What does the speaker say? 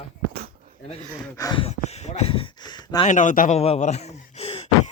எனக்கு போடுற. நான் என்ன உனக்கு தப்பா போக போகிறேன்?